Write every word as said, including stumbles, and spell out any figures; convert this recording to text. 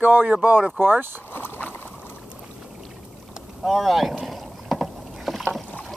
Go your boat, of course. All right.